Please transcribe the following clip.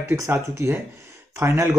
Matrix आ चुकी है। Final.